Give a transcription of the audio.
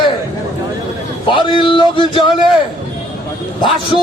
বাড়ির লোক জানে। ভাসু।